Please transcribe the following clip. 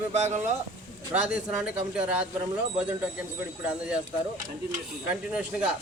విభాగంలో draw తీస్తున్నాండి. Committee వారి ఆధ్వర్యంలో భోజన టోకెన్స్ కూడా ఇప్పుడు అందజేస్తారు. కంటిన్యూషన్గా.